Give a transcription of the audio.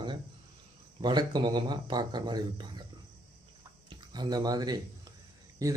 வடக்கு முகமாக பார்க்குற மாதிரி வைப்பாங்க. அந்த மாதிரி இது.